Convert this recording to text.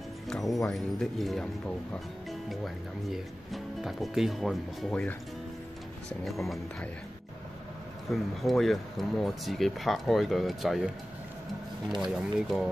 久違了的嘢飲部啊，冇人飲嘢，但部機開唔開咧，成一個問題啊！佢唔開啊，咁我自己拍開佢個掣啊。咁我飲呢個。